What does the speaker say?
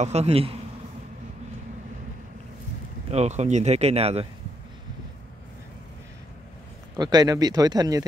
Không nhỉ? Ồ, không nhìn thấy cây nào rồi. Có cây nó bị thối thân như thế.